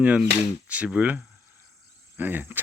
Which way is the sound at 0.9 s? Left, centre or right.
Right.